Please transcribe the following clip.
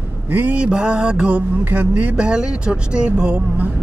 Knee bar gum, candy belly, touch the bum.